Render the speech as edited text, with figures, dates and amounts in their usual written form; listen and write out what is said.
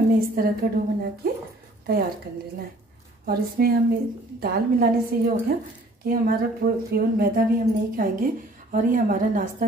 हमें इस तरह का डो बना के तैयार कर लेना है। और इसमें हम दाल मिलाने से ये हो गया कि हमारा प्योर मैदा भी हम नहीं खाएंगे और ये हमारा नाश्ता।